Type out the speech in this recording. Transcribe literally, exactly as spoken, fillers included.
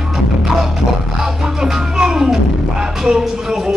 With the butt, out with the smooth. Five thugs with a whole.